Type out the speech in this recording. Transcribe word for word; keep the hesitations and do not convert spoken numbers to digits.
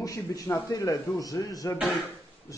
Musi być na tyle duży, żeby,